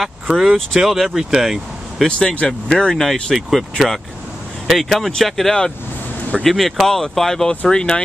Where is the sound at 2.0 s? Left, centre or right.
Left.